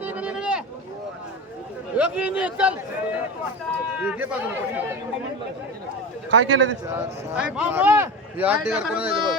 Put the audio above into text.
काय केलं ते? हे 8 ठिकाण कोणा?